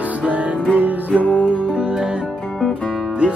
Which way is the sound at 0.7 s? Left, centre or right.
Right.